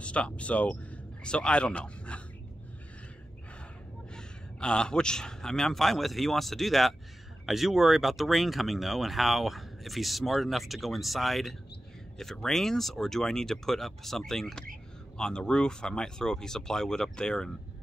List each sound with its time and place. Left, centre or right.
0.0 s speech: centre
4.1 s speech: centre